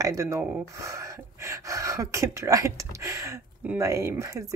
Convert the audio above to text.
I don't know how can write name.